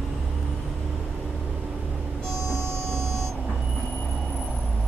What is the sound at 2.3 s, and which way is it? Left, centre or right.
Vehicle, right.